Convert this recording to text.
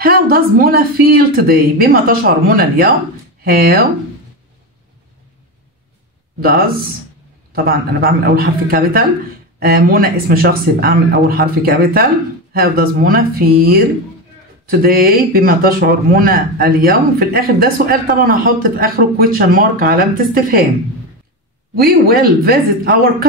How does Mona feel today؟ بما تشعر منى اليوم. How does، طبعا أنا بعمل أول حرف capital، منى اسم شخص يبقى اعمل أول حرف capital. How does Mona feel today؟ بما تشعر منى اليوم. في الآخر ده سؤال طبعا هحط في اخره question mark، علامة استفهام. We will visit our